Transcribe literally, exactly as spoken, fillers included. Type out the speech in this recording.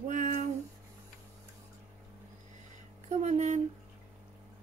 Well. Come on then.